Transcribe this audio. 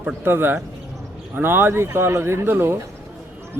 ಪಟ್ಟದ ಅನಾದಿ ಕಾಲದಿಂದಲೂ.